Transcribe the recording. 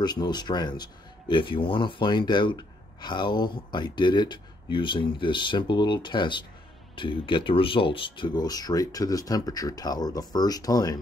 No strands. If you want to find out how I did it using this simple little test to get the results to go straight to this temperature tower the first time.